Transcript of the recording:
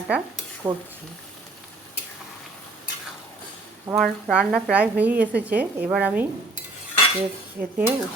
করছি। আমার রান্না প্রায় হয়েই এসেছে। এবার আমি এতে।